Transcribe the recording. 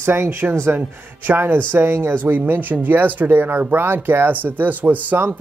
Sanctions, and China is saying, as we mentioned yesterday in our broadcast, that this was something.